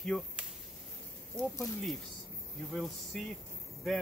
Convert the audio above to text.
You open leaves, you will see that.